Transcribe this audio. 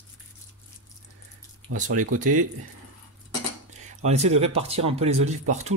On va sur les côtés. On essaie de répartir un peu les olives partout.